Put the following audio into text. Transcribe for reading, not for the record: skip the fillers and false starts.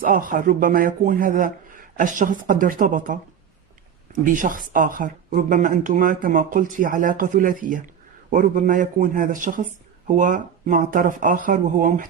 آخر، ربما يكون هذا الشخص قد ارتبط بشخص آخر، ربما أنتما كما قلت في علاقة ثلاثية، وربما يكون هذا الشخص هو مع طرف آخر وهو.